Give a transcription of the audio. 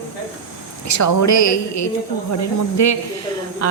শহরে এইটুকু ঘরের মধ্যে।